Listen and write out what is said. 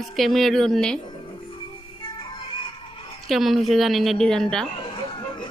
আজকে মেয়ের জন্যে। কেমন হয়েছে জানি না ডিজাইনটা।